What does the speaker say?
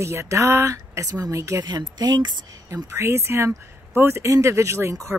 The Yadah is when we give him thanks and praise him, both individually and corporately.